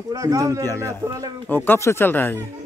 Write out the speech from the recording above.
वितरण किया गया है। और कब से चल रहा है ये?